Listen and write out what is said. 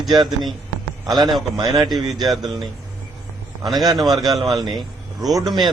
విద్యార్థిని, అలానే ఒక మైనార్టీ విద్యార్థుల్ని, అణగారిన వర్గాల వాళ్ళని రోడ్డు మీద.